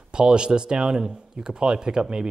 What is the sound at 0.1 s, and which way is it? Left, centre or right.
Speech, right.